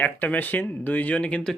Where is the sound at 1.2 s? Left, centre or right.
Centre.